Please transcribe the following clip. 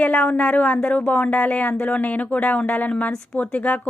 ఎలా ఉన్నారు? అందరూ బాగుండాలి, అందులో నేను కూడా ఉండాలని మనస్ఫూర్తిగా.